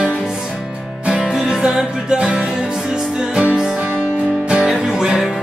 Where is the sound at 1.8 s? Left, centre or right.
Right.